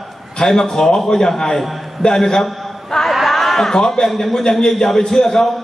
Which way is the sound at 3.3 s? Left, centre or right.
Centre.